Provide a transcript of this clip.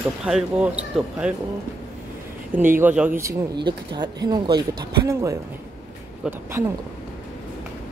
또 팔고, 책도 팔고. 근데 이거 여기 지금 이렇게 다 해놓은 거 이거 다 파는 거예요. 이거 다 파는 거.